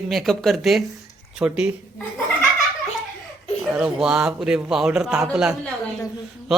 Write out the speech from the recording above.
Makeup करते छोटी. अरे बाप रे, पावडर तापला.